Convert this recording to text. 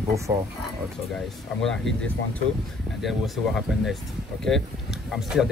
Beaufort also, guys. I'm gonna hit this one too, and then we'll see what happens next. Okay, I'm still at the